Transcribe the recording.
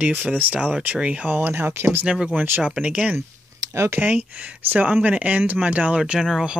Do for this Dollar Tree haul and how Kim's never going shopping again. Okay, so I'm going to end my Dollar General haul.